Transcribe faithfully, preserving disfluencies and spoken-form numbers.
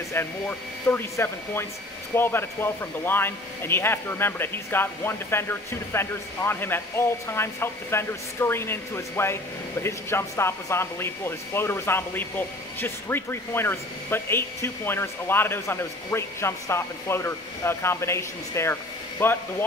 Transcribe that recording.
And more, thirty-seven points, twelve out of twelve from the line. And you have to remember that he's got one defender, two defenders on him at all times, help defenders scurrying into his way. But his jump stop was unbelievable. His floater was unbelievable. Just three three-pointers, but eight two-pointers. A lot of those on those great jump stop and floater uh, combinations there. But the